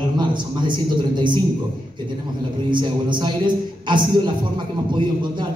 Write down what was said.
Mar, son más de 135 que tenemos en la provincia de Buenos Aires. Ha sido la forma que hemos podido encontrar.